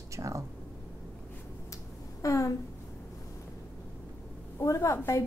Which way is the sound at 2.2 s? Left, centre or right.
Left.